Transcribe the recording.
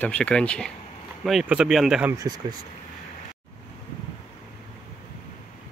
Tam się kręci. No i pozabijane dechami wszystko jest.